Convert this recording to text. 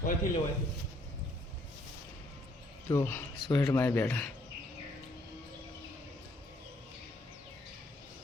તો સોહેટમાં બેઠા.